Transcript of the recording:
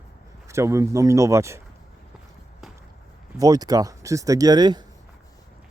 Chciałbym nominować Wojtka Czyste Giery.